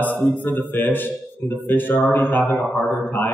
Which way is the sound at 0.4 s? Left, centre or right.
Left.